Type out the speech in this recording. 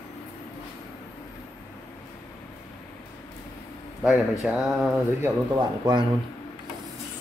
Đây là mình sẽ giới thiệu luôn các bạn qua luôn.